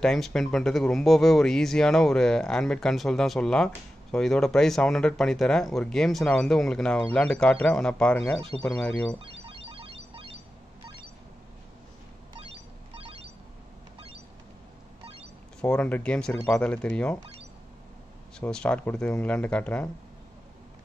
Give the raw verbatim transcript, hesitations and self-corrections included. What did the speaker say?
Time spend பண்ணுறதுக்கு ரொம்பவே ஒரு ஈஸியான ஒரு ஹேண்ட்மேட் கன்சோல் தான் சொல்லலாம். ஸோ இதோட price seven hundred பண்ணித்தரேன். ஒரு கேம்ஸ் நான் வந்து உங்களுக்கு நான் விளையாண்டு காட்டுறேன், வேணால் பாருங்கள். Super Mario four hundred games இருக்குது, பார்த்தாலே தெரியும். ஸோ ஸ்டார்ட் கொடுத்து உங்களுக்கு விளையாண்டு காட்டுறேன்.